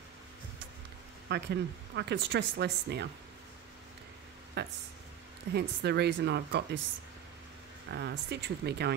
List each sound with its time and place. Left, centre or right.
1.3 s speech: right
4.6 s speech: right
7.9 s speech: right